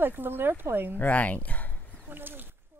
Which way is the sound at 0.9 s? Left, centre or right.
Left.